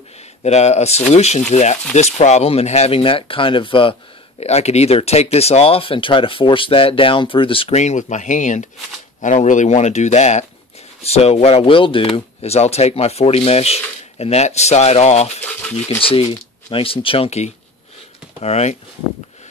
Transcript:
That a solution to this problem and having that kind of, I could either take this off and try to force that down through the screen with my hand. I don't really want to do that. So what I will do is I'll take my 40 mesh and that side off. You can see nice and chunky. All right.